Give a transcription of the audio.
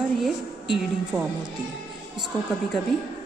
और ये ED form होती है। इसको कभी कभी।